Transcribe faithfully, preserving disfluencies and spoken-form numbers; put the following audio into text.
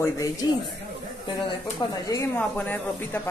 Voy de jeans, pero después cuando llegue me voy a poner ropita para